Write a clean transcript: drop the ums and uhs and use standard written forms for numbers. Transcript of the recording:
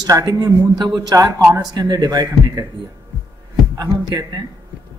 Starting में moon था वो चार कॉर्नर्स के अंदर डिवाइड हमने कर दिया। अब हम कहते हैं।